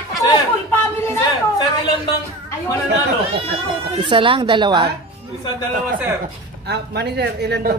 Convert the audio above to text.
Sir, Full family na to. Sir, ilan bang mananalo? Isa lang, dalawa. Isa, dalawa, sir. Ah, manager, ilan daw?